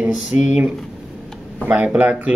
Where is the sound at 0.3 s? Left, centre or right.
Right.